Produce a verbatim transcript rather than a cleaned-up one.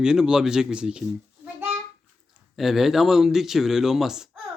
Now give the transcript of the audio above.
Yerini bulabilecek misin ikinin? Bu da. Evet ama onu dik çevir, öyle olmaz.